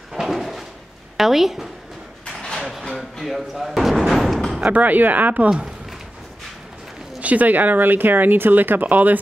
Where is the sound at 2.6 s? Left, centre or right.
Centre.